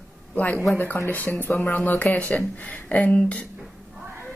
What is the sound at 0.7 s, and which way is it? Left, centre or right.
Speech, left.